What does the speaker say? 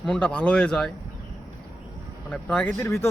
মনটা ভালো হয়ে যায়। মানে প্রাকৃতির ভিতর।